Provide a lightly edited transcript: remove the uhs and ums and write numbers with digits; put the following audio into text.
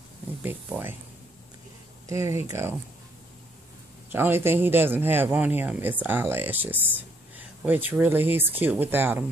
Big boy. There he go. The only thing he doesn't have on him is eyelashes, which really he's cute without them.